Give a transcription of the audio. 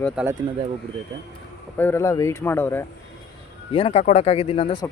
ತಲೆ ತಿನ್ನೋದೇ ಆಗೋಗ್ಬಿಡ್ತೈತೆ. ಪಾಪ ಇವರೆಲ್ಲ ವೆಯ್ಟ್ ಮಾಡವ್ರೆ. ಏನಕ್ಕೆ ಹಾಕೊಡೋಕ್ಕಾಗಿದ್ದಿಲ್ಲ ಅಂದರೆ ಸ್ವಲ್ಪ.